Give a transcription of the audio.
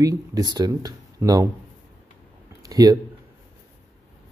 Distant. Now here.